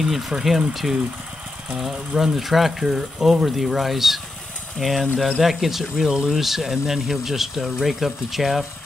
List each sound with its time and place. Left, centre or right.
0.0 s speech: centre
6.0 s speech: right
6.3 s speech: centre